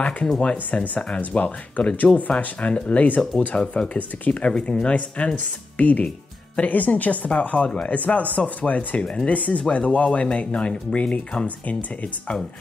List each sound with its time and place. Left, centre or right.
0.7 s speech: left
3.2 s speech: left
6.0 s music: left
6.7 s a woman's voice: left